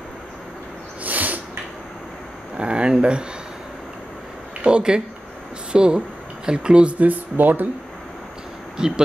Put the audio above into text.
And okay, so I'll close this bottle, keep